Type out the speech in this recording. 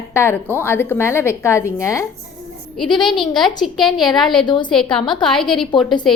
கரெக்டாக இருக்கும். அதுக்கு மேலே வைக்காதீங்க. இதுவே நீங்கள் சிக்கன், இறால் எதுவும் சேர்க்காம காய்கறி போட்டு.